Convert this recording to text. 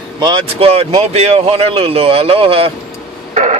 Mod Squad, Mobile, Honolulu. Aloha.